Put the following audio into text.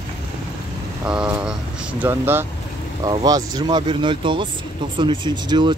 Ушунун жанында ВАЗ 2109, 93-жылы.